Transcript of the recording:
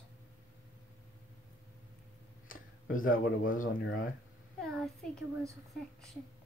Is that what it was on your eye? Yeah, I think it was infection.